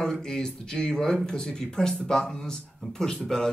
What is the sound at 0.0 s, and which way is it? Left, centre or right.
Speech, centre.